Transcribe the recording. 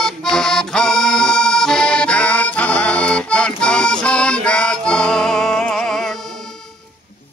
Dann kommt schon der Tag, dann kommt schon der Tag.